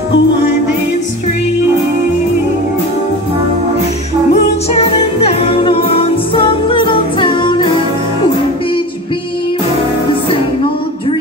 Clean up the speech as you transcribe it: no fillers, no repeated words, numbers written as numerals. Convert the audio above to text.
A winding stream, moon shining down on some little town, and with each beam, the same old dream.